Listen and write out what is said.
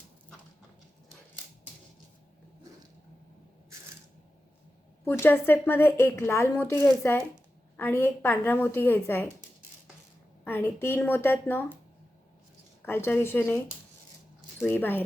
पुढच्या स्टेपमध्ये एक लाल मोती घ्यायचा आहे आणि एक पांढरा मोती घ्यायचा आहे आणि 3 मोत्यातनं खालच्या दिशेने सुई बाहेर.